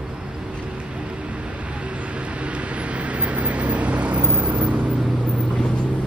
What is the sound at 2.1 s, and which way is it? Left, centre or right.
Vehicle, right.